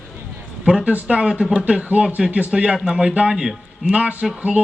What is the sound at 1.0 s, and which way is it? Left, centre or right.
A man's voice, right.